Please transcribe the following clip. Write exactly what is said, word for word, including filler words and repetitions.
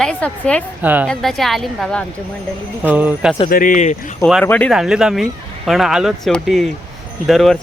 Success. हा. एकदाची आली न बाबा आमची मंडळी. हो, कसं तरी वारपाटीत आणलेत आम्ही, पण आलोच शेवटी दरवर्षी.